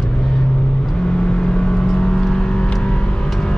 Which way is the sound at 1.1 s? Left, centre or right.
Left.